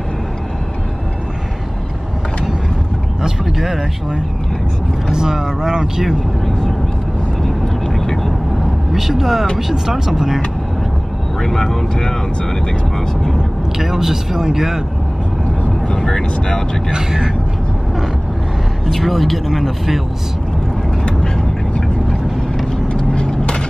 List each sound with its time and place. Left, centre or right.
3.2 s a sound: centre
3.5 s speech: centre
5.1 s speech: centre
7.9 s vehicle: centre
8.9 s speech: centre
11.4 s speech: centre
13.3 s speech: centre
15.9 s speech: left
16.9 s speech: centre
18.9 s speech: centre
22.9 s vehicle: left